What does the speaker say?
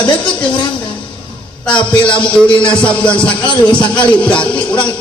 Deket jeung rangda. Tapi lamun ulina sabulan sakali dua sakali berarti urang.